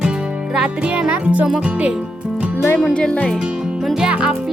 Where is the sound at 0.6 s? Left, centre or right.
Centre.